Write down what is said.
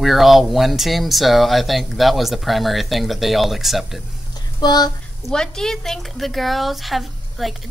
We were all one team, so I think that was the primary thing that they all accepted. Well, what do you think the girls have